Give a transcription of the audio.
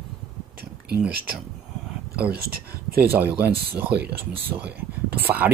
English term earliest 最早有关词汇的什么词汇？法律。